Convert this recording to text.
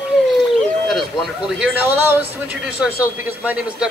That is wonderful to hear. Now allow us to introduce ourselves because my name is Dr.